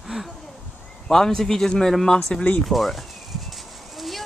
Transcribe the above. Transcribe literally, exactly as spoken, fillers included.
What happens if he just made a massive leap for it? Well, you